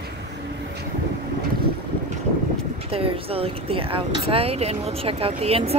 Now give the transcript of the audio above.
There's a look at the outside, and we'll check out the inside.